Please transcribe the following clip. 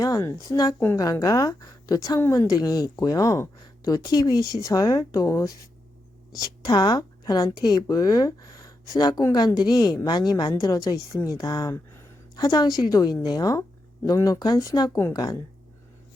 수납 공간과 또 창문 등이 있고요. 또 TV 시설, 또 식탁, 편한 테이블, 수납 공간들이 많이 만들어져 있습니다. 화장실도 있네요. 넉넉한 수납 공간.